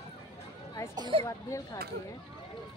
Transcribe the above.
Ice cream के बाद भेल खाते हैं।